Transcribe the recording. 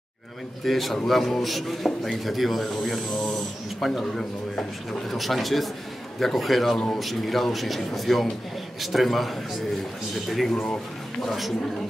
Primeramente saludamos la iniciativa del Gobierno de España, el Gobierno del señor Pedro Sánchez, de acoger a los inmigrados en situación extrema de peligro para su